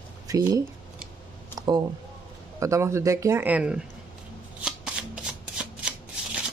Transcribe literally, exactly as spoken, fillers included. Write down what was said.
V O, atau maksudnya N.